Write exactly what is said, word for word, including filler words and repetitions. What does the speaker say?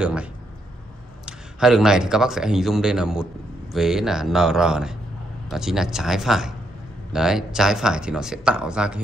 Đường này. Hai đường này thì các bác sẽ hình dung đây là một vế là en rờ này, đó chính là trái phải. Đấy, trái phải thì nó sẽ tạo ra cái.